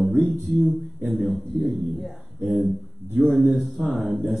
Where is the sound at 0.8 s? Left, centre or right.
Centre.